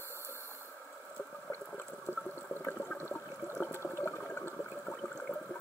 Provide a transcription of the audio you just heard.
(no speech)